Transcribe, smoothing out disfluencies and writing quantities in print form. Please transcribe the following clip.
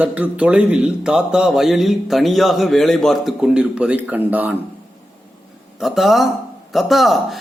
சற்று தொலைவில் தாத்தா வயலில் தனியாக வேலை பார்த்து கொண்டிருப்பதைக் கண்டான். தாத்தா, தாத்தா!